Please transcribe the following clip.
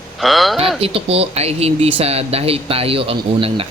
At ito po ay hindi sa dahil tayo ang unang